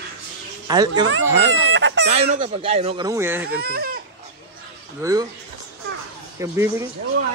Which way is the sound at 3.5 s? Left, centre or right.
Right.